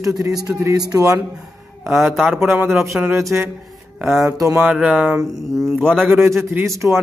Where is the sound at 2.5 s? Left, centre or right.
Right.